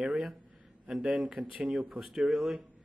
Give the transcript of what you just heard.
Area, and then continue posteriorly.